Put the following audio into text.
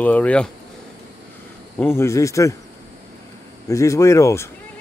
Area. Oh, who's these two? Who's these weirdos?